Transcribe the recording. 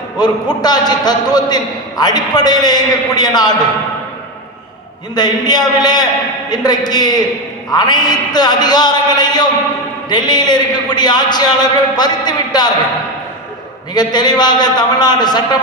ஒரு கூட்டாட்சி தத்துவத்தின் அடிப்படையில் இயங்கக்கூடிய நாடு. இந்த இந்தியாவிலே இன்றைக்கு அனைத்து அதிகாரங்களையும் டெல்லியில் இருக்கக்கூடிய ஆட்சியாளர்கள் பறித்து விட்டார்கள். மிக தெளிவாக தமிழ்நாடு சட்ட